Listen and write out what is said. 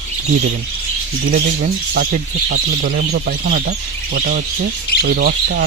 দিয়ে দেবেন। দিলে দেখবেন পাখির যে পাতলা জলের মতো পায়খানাটা, ওটা হচ্ছে ওই রসটা।